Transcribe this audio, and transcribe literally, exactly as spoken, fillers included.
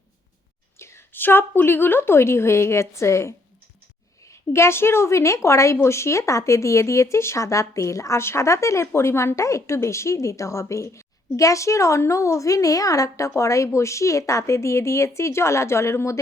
সব পুলিগুলো তৈরি হয়ে গেছে। গ্যাসের ওভেনে কড়াই বসিয়ে তাতে দিয়ে দিয়েছি সাদা তেল, আর সাদা তেলের পরিমাণটা একটু বেশি দিতে হবে। গ্যাসের অন্য ওভেনে আর একটা কড়াই বসিয়ে তাতে দিয়ে দিয়েছি জল, আর জলের মধ্যে।